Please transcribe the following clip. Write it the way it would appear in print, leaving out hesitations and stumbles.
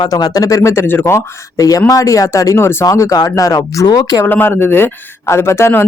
பார்த்தவங்க அத்தனை பேருக்குமே தெரிஞ்சிருக்கும். இந்த எம்மாடி ஆத்தாடின்னு ஒரு சாங்குக்கு ஆடினார், அவ்வளோ கேவலமா இருந்தது. அதை பார்த்தா.